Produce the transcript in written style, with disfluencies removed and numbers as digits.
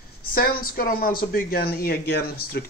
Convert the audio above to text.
Sen ska de alltså bygga en egen struktur.